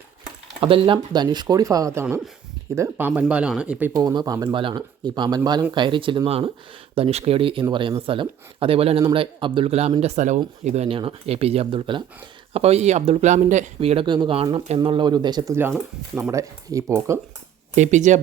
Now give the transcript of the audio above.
അതെല്ലാം ധനുഷ്കോടി ഭാഗത്താണ്. ഇത് പാമ്പൻ പാലമാണ്. ഇപ്പോൾ ഈ പോകുന്നത് പാമ്പൻ പാലമാണ്. ഈ പാമ്പൻ പാലം കയറി ചെല്ലുന്നതാണ് ധനുഷ്കോടി എന്ന് പറയുന്ന സ്ഥലം. അതേപോലെ തന്നെ നമ്മുടെ അബ്ദുൽ കലാമിന്റെ സ്ഥലവും ഇത് തന്നെയാണ്, APJ Abdul Kalam. അപ്പോൾ ഈ അബ്ദുൽ കലാമിന്റെ വീടൊക്കെ ഒന്ന് കാണണം എന്നുള്ള ഒരു ഉദ്ദേശത്തിലാണ് നമ്മുടെ ഈ പോക്ക്. APJ.